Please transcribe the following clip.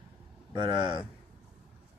But